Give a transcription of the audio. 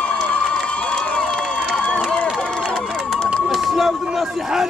الشناو النصيحة.